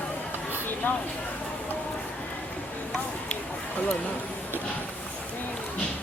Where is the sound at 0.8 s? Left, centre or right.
Left.